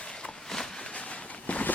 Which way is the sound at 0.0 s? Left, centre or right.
Centre.